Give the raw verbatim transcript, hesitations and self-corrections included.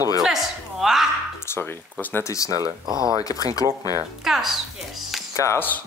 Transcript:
Zonnebril. Fles. Sorry, ik was net iets sneller. Oh, ik heb geen klok meer. Kaas. Yes. Kaas?